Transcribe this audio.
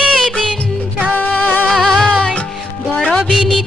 দিন যায়। Borobini.